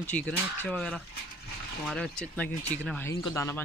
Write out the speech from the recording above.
चीख रहे हैं बच्चे वगैरह, तुम्हारे बच्चे इतना क्यों चीख रहे हैं भाई? इनको दाना पानी।